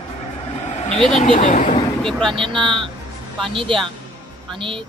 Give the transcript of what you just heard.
निवेदन दिलं की प्राण्यांना पाणी द्या आणि.